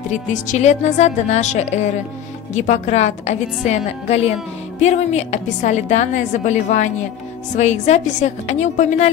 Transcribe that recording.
3000 лет назад до нашей эры. Гиппократ, Авиценна, Гален первыми описали данное заболевание. В своих записях они упоминали